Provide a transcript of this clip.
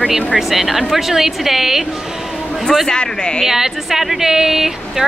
In person. Unfortunately today it's a Saturday. Yeah, it's a Saturday. There